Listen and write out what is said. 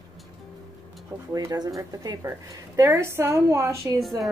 Hopefully it doesn't rip the paper. There are some washies that are